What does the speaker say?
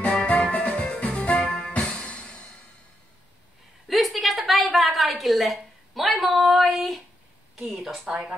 Lystikästä päivää kaikille! Moi moi! Kiitos Taika.